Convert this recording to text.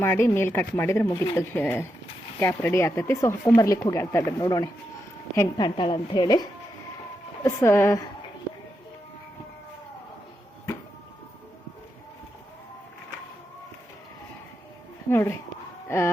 ಮಾಡಿ ಮೇಲ್ ಕಟ್ ಮಾಡಿದ್ರೆ ಮುಗೀತು, ಕ್ಯಾಪ್ ರೆಡಿ ಆಗ್ತೈತಿ. ಸೊ ಹಾಕೊಂಬರ್ಲಿಕ್ಕೆ ಹೋಗಿ ಹೇಳ್ತಾಳ್ರಿ, ನೋಡೋಣ ಹೆಂಗೆ ಕಾಣ್ತಾಳ ಅಂತ ಹೇಳಿ. ಸೊ ನೋಡ್ರಿ.